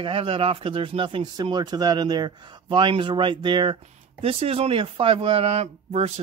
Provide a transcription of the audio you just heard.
I have that off because there's nothing similar to that in there. Volumes are right there. This is only a 5 watt amp versus